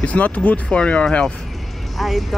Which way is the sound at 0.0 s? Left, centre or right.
Left.